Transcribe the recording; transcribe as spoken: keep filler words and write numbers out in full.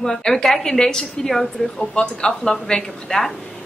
En we kijken in deze video terug op wat ik afgelopen week heb gedaan.